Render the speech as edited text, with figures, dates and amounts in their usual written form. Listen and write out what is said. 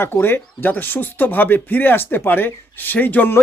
করে যাতে সুস্থভাবে ফিরে আসতে পারে সেই জন্য।